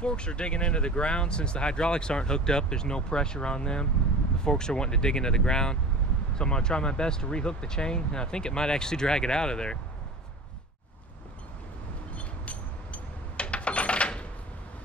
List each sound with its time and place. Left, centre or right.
0.0 s speech: left
12.2 s coin: left